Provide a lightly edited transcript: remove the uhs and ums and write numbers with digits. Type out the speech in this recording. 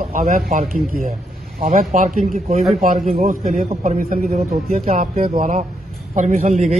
अवैध पार्किंग की है। अवैध पार्किंग की कोई भी पार्किंग हो उसके लिए तो परमिशन की जरूरत होती है। क्या आपके द्वारा परमिशन ली गई?